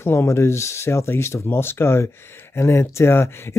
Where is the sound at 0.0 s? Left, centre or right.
Left.